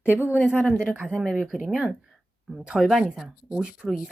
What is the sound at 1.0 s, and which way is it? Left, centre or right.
Speech, centre.